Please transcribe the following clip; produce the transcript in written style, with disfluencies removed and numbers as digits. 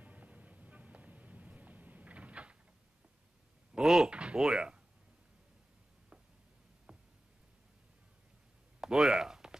おう、坊や。坊や。